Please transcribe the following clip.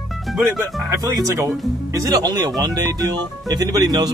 But I feel like it's like a, is it only a one-day deal? If anybody knows.